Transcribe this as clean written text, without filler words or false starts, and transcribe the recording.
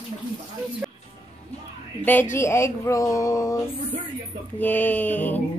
Veggie egg rolls. Yay.